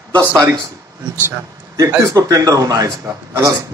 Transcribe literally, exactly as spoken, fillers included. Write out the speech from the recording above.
दस तारीख से। अच्छा, इकतीस को टेंडर होना है इसका, अगस्त।